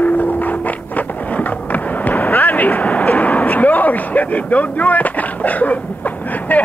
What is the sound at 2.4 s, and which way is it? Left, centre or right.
Vehicle, left.